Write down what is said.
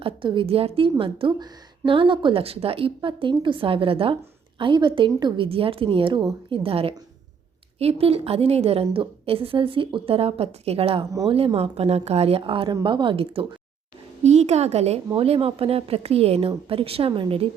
10 ವಿದ್ಯಾರ್ಥಿ ಮತ್ತು 4,28,058 ವಿದ್ಯಾರ್ಥಿನಿಯರು ಇದ್ದಾರೆ. ಏಪ್ರಿಲ್ 15ರಂದು ಎಸ್ಎಸ್ಎಲ್ಸಿ ಉತ್ತರ ಪತ್ರಿಕೆಗಳ ಮೌಲ್ಯಮಾಪನ ಕಾರ್ಯ ಆರಂಭವಾಗಿತ್ತು. ಈಗಾಗಲೇ ಮೌಲ್ಯಮಾಪನ ಪ್ರಕ್ರಿಯೆಯನ್ನು ಪರೀಕ್ಷಾ ಮಂಡಳಿ.